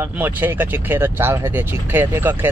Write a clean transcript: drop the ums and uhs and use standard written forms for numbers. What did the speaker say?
Muaj tsheb koj tsis qhia rau tsav los hais tias tsis qhia thiab koj qhia.